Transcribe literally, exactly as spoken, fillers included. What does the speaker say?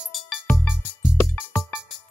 (no speech)